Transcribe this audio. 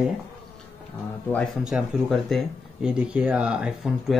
तो आईफोन से हम शुरू करते हैं। ये देखिए आईफोन 12।